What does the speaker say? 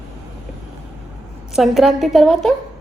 సంక్రాంతి తర్వాత.